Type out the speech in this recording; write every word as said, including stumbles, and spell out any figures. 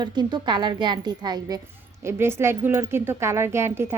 কিন্তু colour guarantee থাকবে। এই ব্রেসলেটগুলোর কিন্তু কালার গ্যারান্টি।